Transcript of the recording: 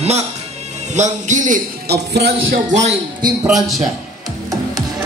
Mac Mangilit of Francia Wine, Team Francia.